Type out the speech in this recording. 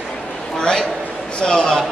All right? So.